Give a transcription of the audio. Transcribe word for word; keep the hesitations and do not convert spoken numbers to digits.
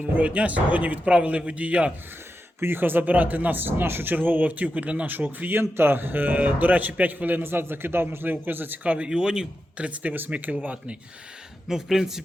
Доброго дня. Сьогодні відправили водія. Поїхав забирати нас, нашу чергову автівку для нашого клієнта. Е, До речі, п'ять хвилин назад закидав, можливо, когось зацікавив Іонік тридцятивосьми кіловатний. Ну, в принципі,